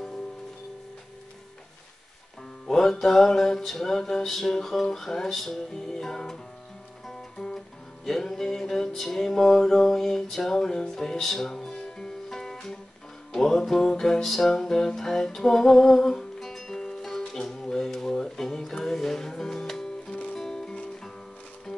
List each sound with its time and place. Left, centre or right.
2.6 s music: centre
20.1 s music: left
20.3 s music: centre